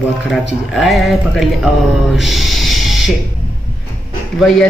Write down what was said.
बहुत ख़राब चीज़ है। आए आए पकड़ ले। ओ शिट, वही।